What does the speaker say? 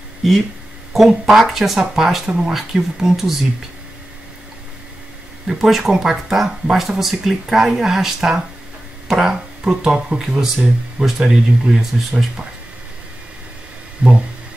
E compacte essa pasta num arquivo .zip. Depois de compactar, basta você clicar e arrastar para o tópico que você gostaria de incluir essas suas pastas. Bom,